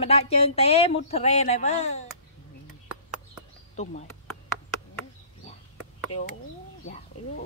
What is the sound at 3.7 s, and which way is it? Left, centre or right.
Speech, left.